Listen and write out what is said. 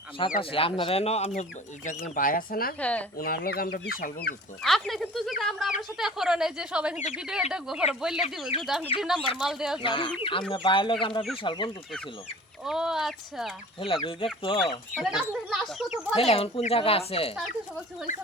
87। আপনার এনো আপনার যে একজন ভাই আছে না, হ্যাঁ। ওনার লোক আমরা বিশাল বন্ধুত্ব। আপনি কিন্তু যদি আমরা আমার সাথে করেন, এই যে সবাই কিন্তু ভিডিও দেখবো, পরে বললে দিব যদি আপনি 2 নাম্বার মাল দেওয়া যান। আপনার ভাইয়ের লোক আমরা বিশাল বন্ধুত্ব ছিল। ও আচ্ছা। হেলা যদি দেখতো। মানে আপনি লাস্ট কত বলেন? হেলা এখন কোন জায়গা আছে? 350 বছর হয়েছে।